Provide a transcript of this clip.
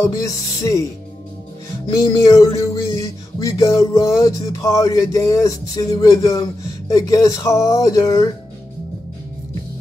LBC. Me, or we gonna run to the party and dance to the rhythm. It gets harder.